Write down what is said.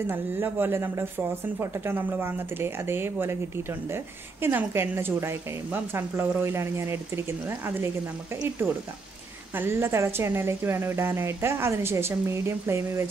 നല്ലപോലെ നമ്മുടെ frozen potato നമ്മൾ വാങ്ങത്തില്ലേ, അതേപോലെ കിട്ടിയിട്ടുണ്ട്. ഇനി നമുക്ക് എണ്ണ ചൂടായി കഴിയുമ്പം സൺഫ്ലവർ ഓയിലാണ് ഞാൻ എടുത്തിരിക്കുന്നത്, അതിലേക്ക് നമുക്ക് ഇട്ട് കൊടുക്കാം. നല്ല തിളച്ച എണ്ണയിലേക്ക് വേണം ഇടാനായിട്ട്. അതിനുശേഷം മീഡിയം ഫ്ലെയിമിൽ വെച്ച്.